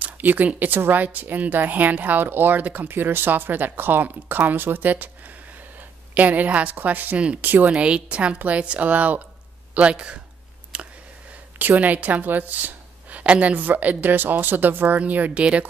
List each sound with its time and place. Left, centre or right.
0.0 s a sound: right
0.5 s a woman's voice: right
6.1 s a woman's voice: right
7.7 s a woman's voice: centre
10.7 s a sound: centre
11.7 s a woman's voice: right